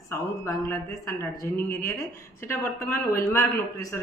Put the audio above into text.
South Bangladesh and ଆଡ଼ଜଏନିଂ ଏରିଆରେ। ସେଟା ବର୍ତ୍ତମାନ ୱେଲମାର୍କ ଲୋ pressure.